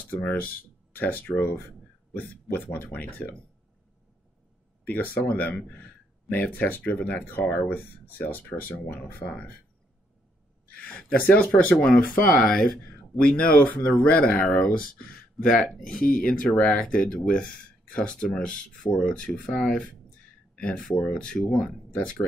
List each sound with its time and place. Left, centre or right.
0.1 s speech: left
4.8 s speech: left
9.2 s speech: centre
10.8 s speech: centre
15.4 s speech: centre
16.5 s speech: centre